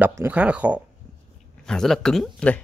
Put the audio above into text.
Đập cũng khá là khó, rất là cứng. Đây.